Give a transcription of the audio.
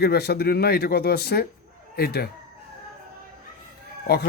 ব্যাসার্ধ নির্ণয়, এটা কত আসছে? এটা।